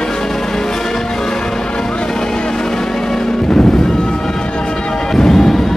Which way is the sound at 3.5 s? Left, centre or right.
Left.